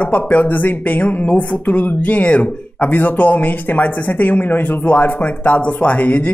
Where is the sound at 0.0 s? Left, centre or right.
Left.